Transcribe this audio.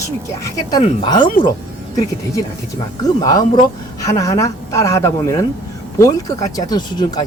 수 있게 하겠다는 마음으로, 그렇게 되진 않겠지만 그 마음으로 하나하나 따라 하다 보면은 보일 것 같지 않던 수준까지.